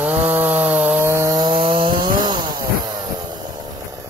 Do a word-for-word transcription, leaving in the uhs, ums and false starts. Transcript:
(no speech)